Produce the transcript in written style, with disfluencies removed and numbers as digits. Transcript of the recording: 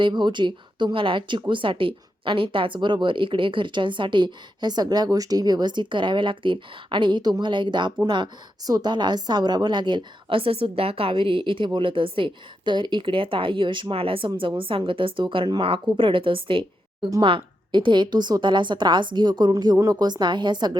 भाऊजी, तुम्हाला चिकूसाठी आणि त्याचबरोबर इकडे घरच्यांसाठी ह्या सगळ्या गोष्टी व्यवस्थित कराव्या लागतील आणि तुम्हाला एकदा पुन्हा स्वतःला सावरावं लागेल, असं सुद्धा कावेरी इथे बोलत असते. तर इकडे आता यश माला समजावून सांगत असतो, कारण मा खूप रडत असते. मा, इथे तू स्वतःला असा त्रास करून घेऊ नकोस ना. ह्या सगळ्या.